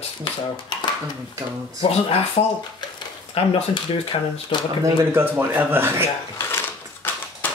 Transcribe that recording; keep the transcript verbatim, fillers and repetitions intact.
So Oh my god. it wasn't our fault. I'm nothing to do with cannons. Don't look at me. I'm never gonna go to one ever. Yeah.